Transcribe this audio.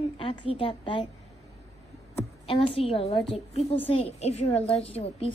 Actually that bad unless you're allergic. People say if you're allergic to a bee.